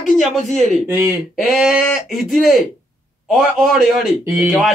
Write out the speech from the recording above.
Akinyia mũciĩ rĩ, hiti rĩ, o rĩo rĩ, ĩkĩoya.